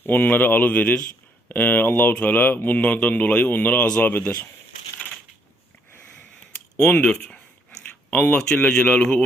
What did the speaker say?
Onları alıverir. Allahu Teala bunlardan dolayı onlara azap eder. 14. Allah Celle Celaluhu.